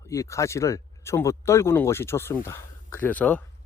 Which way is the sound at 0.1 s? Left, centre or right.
Centre.